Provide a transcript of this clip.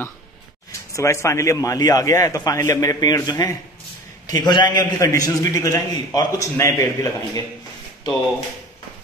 So guys finally अब माली आ गया है, तो फाइनली अब मेरे पेड़ जो हैं ठीक हो जाएंगे, उनकी कंडीशंस भी ठीक हो जाएंगी और कुछ नए पेड़ भी लगाएंगे। तो।